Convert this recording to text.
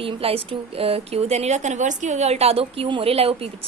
Implies to Q, then ایہدا converse کی ہو گیا؟ الٹا دو، Q مورے لاؤ، P پچھے۔